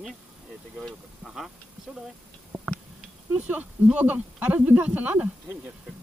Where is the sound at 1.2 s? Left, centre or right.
Centre.